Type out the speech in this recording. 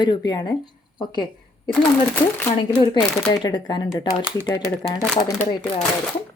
രൂപയാണ്. ഓക്കെ, ഇത് നമ്മളടുത്ത് ആണെങ്കിൽ ഒരു പാക്കറ്റായിട്ട് എടുക്കാനുണ്ട് കേട്ടോ, ഒരു ഷീറ്റായിട്ട് എടുക്കാനുണ്ട്. അപ്പോൾ അതിന്റെ റേറ്റ് വേറെ ആയിരിക്കും.